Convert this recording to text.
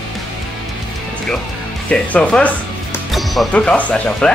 Let's go. Okay, so first, for 2 costs, I shall flash.